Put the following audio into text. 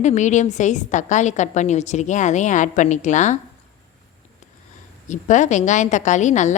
Medium size தக்காளி cut பண்ணி வச்சுருக்கேன், அதையும் ஆட் பண்ணிக்கலாம். இப்போ வெங்காயம் தக்காளி நல்லா